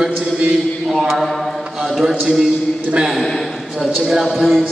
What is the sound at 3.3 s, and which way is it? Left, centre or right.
Speech, centre.